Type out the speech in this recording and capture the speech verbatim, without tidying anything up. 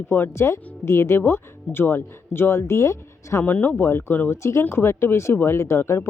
পর্যায়ে দিয়ে দেব জল। জল দিয়ে সামান্য বয়েল করে নেবো। চিকেন খুব একটা বেশি বয়েলের দরকার।